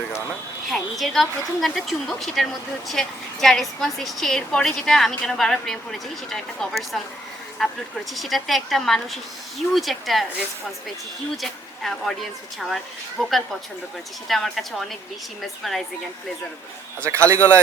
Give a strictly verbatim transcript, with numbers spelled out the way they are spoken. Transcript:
গাওয়া না? হ্যাঁ, নিজের গাওয়া প্রথম গানটা চুম্বক, সেটার মধ্যে হচ্ছে যা রেসপন্স এসছে। এরপরে যেটা আমি কেন বারবার প্রেম পড়ে যাই, সেটা একটা cover song upload করেছি, সেটাতে একটা মানুষের হিউজ একটা রেসপন্স পেয়েছি, হিউজ এক অডিয়েন্স হচ্ছে আমার ভোকাল পছন্দ করেছে, সেটা আমার কাছে অনেক বেশি mesmerising and pleasurable. আচ্ছা, খালি গলায়।